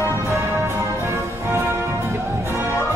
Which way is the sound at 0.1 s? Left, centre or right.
Right.